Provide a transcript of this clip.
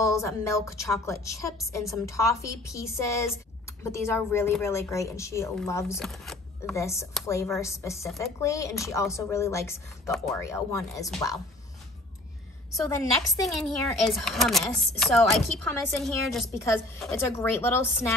Milk chocolate chips and some toffee pieces. But these are really, really great, and she loves this flavor specifically, and she also really likes the Oreo one as well. So the next thing in here is hummus. So I keep hummus in here just because it's a great little snack.